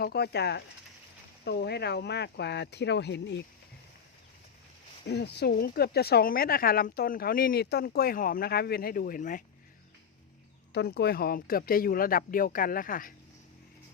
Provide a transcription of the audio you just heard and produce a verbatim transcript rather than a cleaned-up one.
เขาก็จะ โตให้เรามากกว่าที่เราเห็นอีก สูงเกือบจะสองเมตรอะค่ะลำต้นเขานี่นี่ต้นกล้วยหอมนะคะพี่เวนให้ดูเห็นไหม ต้นกล้วยหอมเกือบจะอยู่ระดับเดียวกันแล้วค่ะ